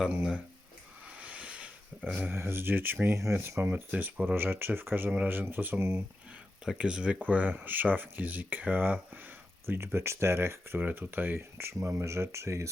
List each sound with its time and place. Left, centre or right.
1.2 s a sound: centre
2.1 s speech: right
6.7 s speech: centre
9.6 s speech: right